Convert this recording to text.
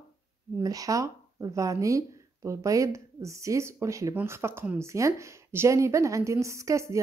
الملحة، الفاني، البيض، الزيت والحليب، ونخفقهم مزيان. جانبا عندي نص كاس ديال.